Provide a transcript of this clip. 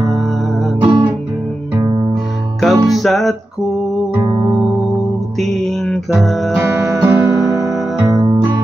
Kabsat ko tingka.